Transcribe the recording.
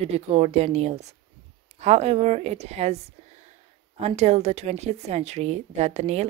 To decor their nails. However, it has until the 20th century that the nail